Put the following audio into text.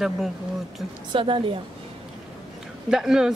T ap bon pou ou tou. Sa w tande a? Dat non.